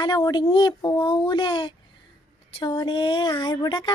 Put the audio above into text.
ഒടുങ്ങി പോവൂലേ ചോനെ. ഇവിടൊക്കെ.